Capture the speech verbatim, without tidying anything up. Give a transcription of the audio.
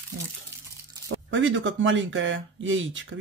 Вот. По виду как маленькое яичко.